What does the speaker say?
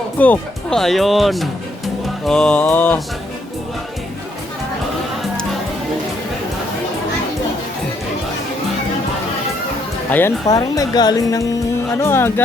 Ko. Ayun. Oo. Ayan, parang may galing ng ano ah.